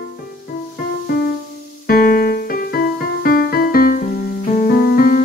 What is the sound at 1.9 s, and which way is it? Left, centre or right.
Music, left.